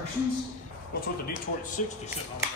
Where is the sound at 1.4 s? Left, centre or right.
Left.